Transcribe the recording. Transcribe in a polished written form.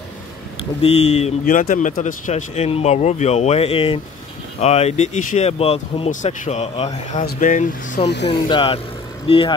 The United Methodist Church in Monrovia, wherein the issue about homosexual has been something that they have.